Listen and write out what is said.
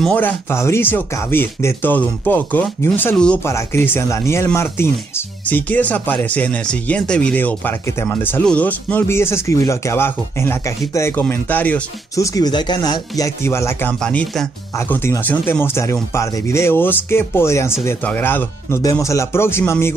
Mora, Fabricio Kabir, de todo un poco, y un saludo para Cristian Daniel Martínez. Si quieres aparecer en el siguiente video para que te mande saludos, no olvides escribirlo aquí abajo, en la cajita de comentarios, suscribirte al canal y activar la campanita. A continuación te mostraré un par de videos que podrían ser de tu agrado. Nos vemos a la próxima, amigos.